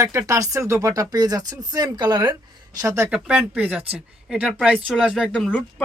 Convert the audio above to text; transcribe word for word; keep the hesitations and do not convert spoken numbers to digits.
একটা টার্সেল দোপাট্টা পেয়ে যাচ্ছেন, সেম কালারের সাথে একটা প্যান্ট পেয়ে যাচ্ছেন। এটার প্রাইস চলে আসবে একদম লুট।